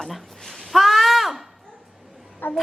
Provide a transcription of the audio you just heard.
นะพอ